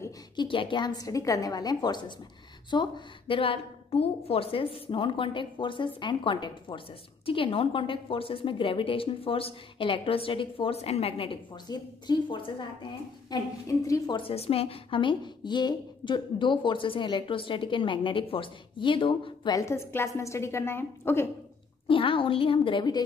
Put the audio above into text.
कि क्या क्या हम स्टडी करने वाले हैं फोर्सेस में। So there are two forces, non contact forces and contact forces. ठीक है, non contact forces में gravitational force, electrostatic force and magnetic force, ये थ्री फोर्सेस आते हैं। And in three forces में हमें ये जो दो फोर्सेस हैं, electrostatic and magnetic force, ये दो 12th class में स्टडी करना है। ओके, यहाँ ओनली हम ग्रेविटेशन।